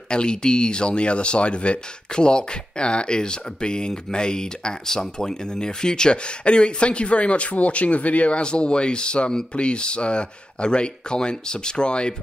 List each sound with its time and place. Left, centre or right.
0.1 s speech: left